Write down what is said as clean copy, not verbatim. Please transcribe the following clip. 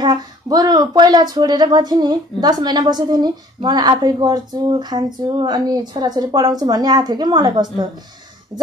बरु पहिला छोडेर गएको थिएँ नि, 10 महिना बसेको थिएँ नि, मलाई आफै गर्छु खान्छु अनि छोराछोरी पढाउँछु भन्ने आएको थियो कि मलाई कस्तो।